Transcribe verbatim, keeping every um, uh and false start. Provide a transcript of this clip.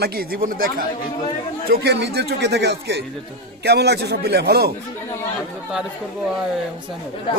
নাকি জীবনে দেখা, চোখে নিজের চোখে দেখা আজকে কেমন লাগছে সব মিলে? ভালো। আমি তো তারিফ করবো হোসেনের।